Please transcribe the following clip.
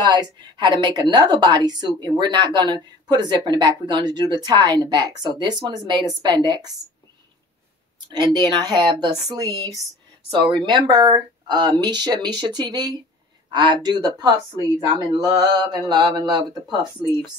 Guys how to make another bodysuit, and we're not going to put a zipper in the back. We're going to do the tie in the back. So this one is made of spandex, and then I have the sleeves. So remember, Meesha TV, I do the puff sleeves. I'm in love and love and love with the puff sleeves.